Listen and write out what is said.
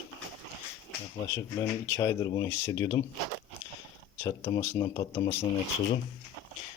Yaklaşık ben 2 aydır bunu hissediyordum. Çatlamasından patlamasından egzozun.